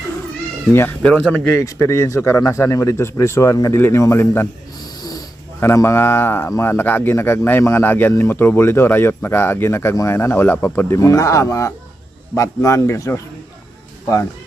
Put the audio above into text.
Nya, pero unsa man gyud experience o karanasan nimo dito sa prisuhan nga dili nimo malimtan? Kanang mga nakaagi na kag nay mga naagyan nimo trouble dito, riot nakaagi na kag mga inana, wala pa pod nimo na. Naa mga Batman versus kuan.